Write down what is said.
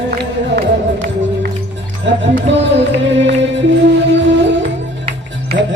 Happy birthday to you.